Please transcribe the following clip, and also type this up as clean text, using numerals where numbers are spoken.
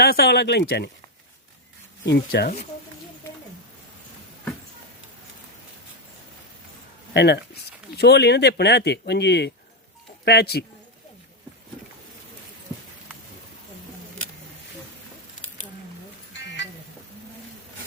ದಾಸವಾಳಗ್ಲ ಇಂಚನೆ ಇಂಚ. ಆಯ್ನ ಚೋಲಿನ ದೆಪ್ಪಣೆ ಆತಿ ಒಂಜಿ ಪ್ಯಾಚಿ.